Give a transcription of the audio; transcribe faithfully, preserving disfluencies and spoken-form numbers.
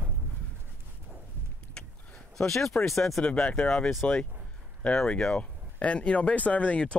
So she is pretty sensitive back there, obviously. There we go. And you know, based on everything you told